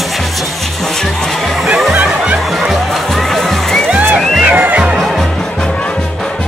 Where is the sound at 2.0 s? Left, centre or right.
Right.